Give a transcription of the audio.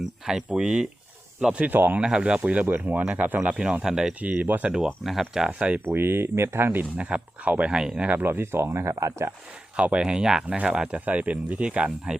ให้ปุ๋ย รอบที่2นะครับเรือปุ๋ยระเบิดหัวนะครับสำหรับพี่น้องท่านใดที่บ่สะดวกนะครับ จะใส่ปุ๋ยเม็ดทางดินนะครับ เข้าไปให้นะครับ รอบที่2นะครับ อาจจะเข้าไปให้ยากนะครับ อาจจะใส่เป็นวิธีการให้